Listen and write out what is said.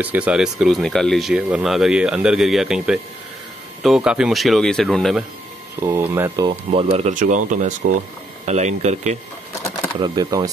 इसके सारे स्क्रूज निकाल लीजिए, वरना अगर ये अंदर गिर गया कहीं पे तो काफ़ी मुश्किल होगी इसे ढूंढने में। तो मैं तो बहुत बार कर चुका हूँ, तो मैं इसको अलाइन करके रख देता हूँ।